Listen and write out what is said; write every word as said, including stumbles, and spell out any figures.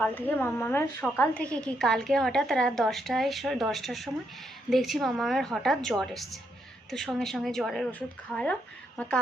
কাল থেকে মাম্মামের সকাল থেকে কি কালকে হঠাৎ রাত দশটায় দশটার সময় দেখছি মাম্মামের হঠাৎ জ্বর এসছে। তো সঙ্গে সঙ্গে জ্বরের ওষুধ খাওয়ালাম।